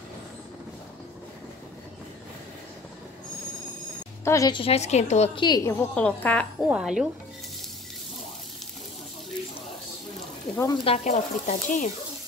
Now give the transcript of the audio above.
Então, a gente já esquentou aqui, eu vou colocar o alho. E vamos dar aquela fritadinha.